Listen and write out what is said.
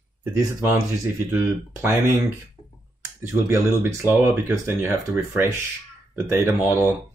The disadvantage is if you do planning, this will be a little bit slower because then you have to refresh the data model.